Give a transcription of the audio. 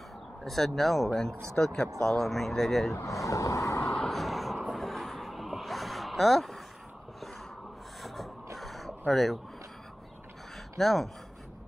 I said no and still kept following me. They did. Huh? Are they? No.